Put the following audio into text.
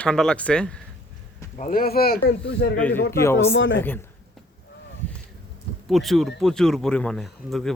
ঠান্ডা লাগছে। ভালো আছেন? এই যে কি অবস্থা দেখেন, প্রচুর প্রচুর পরিমাণে। আপনাদেরকে।